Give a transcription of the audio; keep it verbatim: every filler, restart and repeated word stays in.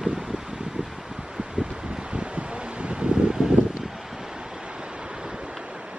(no speech)